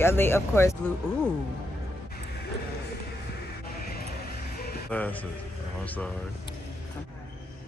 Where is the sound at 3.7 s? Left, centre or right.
Left.